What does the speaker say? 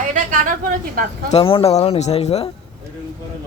এটা কাটার পরে কি ভাত খাও? তোর মনটা ভালো নেই সাইফা?